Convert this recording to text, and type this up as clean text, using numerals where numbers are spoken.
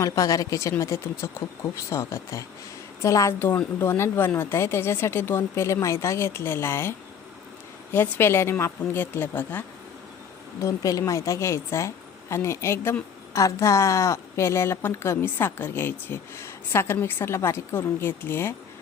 पगारे किचनमध्ये तुमचं खूप खूप स्वागत आहे. चला, आज दोन डोनट बनवत आहे. त्याच्यासाठी 2 पेले मैदा घेतलेला आहे. ह्याच पेल्याने मापून घेतलं बघा. 2 पेले मैदा घ्यायचा आहे आणि एकदम अर्धा पेल्याला पण कमी साखर घ्यायची. साखर मिक्सरला बारीक करून घेतली आहे.